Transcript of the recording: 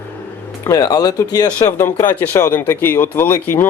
Але тут є ще в домкраті ще один такий от великий нюанс.